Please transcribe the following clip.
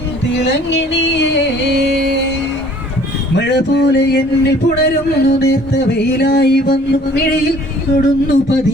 തിളങ്ങി നീയേ. മഴ പോലെ എന്നിൽ പുണരുന്നു, നേർത്ത വെയിലായി വന്നു മിഴിയിൽ തൊടുന്നു.